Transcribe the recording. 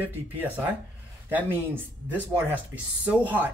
50 PSI. That means this water has to be so hot.